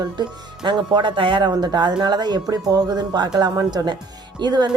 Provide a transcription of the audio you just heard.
சொல்லிட்டு நாங்கள் போட தயாராக வந்துட்டோம். அதனால தான் எப்படி போகுதுன்னு பார்க்கலாமான்னு சொன்னேன். இது வந்து.